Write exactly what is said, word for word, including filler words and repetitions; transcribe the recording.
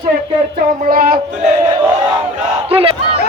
চোখের চামড়া তুলে।